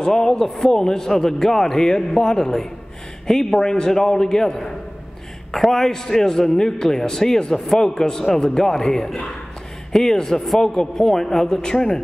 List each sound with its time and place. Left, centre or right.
0.0 s a man's voice: centre